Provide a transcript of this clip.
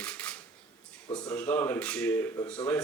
Постраждалим чи переселенцям.